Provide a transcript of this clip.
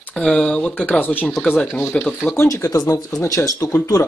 Вот как раз очень показательный вот этот флакончик. Это означает, что культура